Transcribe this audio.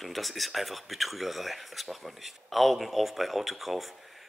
Und das ist einfach Betrügerei. Das macht man nicht. Augen auf bei Autokauf.